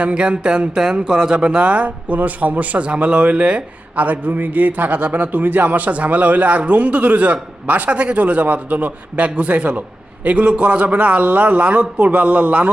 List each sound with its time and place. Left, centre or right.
0.0 s speech: right
3.9 s speech: right